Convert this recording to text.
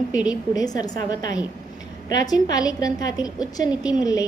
पिढी पुढे सरसावत आहे. प्राचीन पाली ग्रंथातील उच्च नीतिमूल्ये.